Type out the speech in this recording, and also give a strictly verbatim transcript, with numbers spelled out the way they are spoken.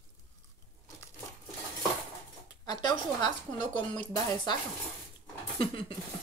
Até o churrasco, quando eu como muito da ressaca.